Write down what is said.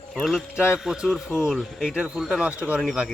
হলুদটায় প্রচুর ফুল, এইটার ফুলটা নষ্ট করেনি পাখি।